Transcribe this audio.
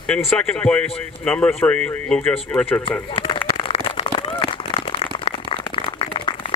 In second place, number 3, Lucas Richardson.